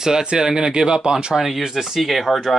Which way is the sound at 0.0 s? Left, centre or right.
Centre.